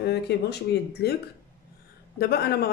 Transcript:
كيبغي شوية دليك. دابا أنا ما.